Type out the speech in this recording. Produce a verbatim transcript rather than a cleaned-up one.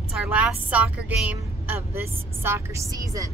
It's our last soccer game of this soccer season.